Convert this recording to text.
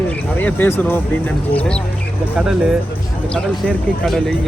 நிறைய பேசணும் அப்படின்னு நினச்சிக்கிட்டு இந்த கடல் செயற்கை கடல். இங்கே.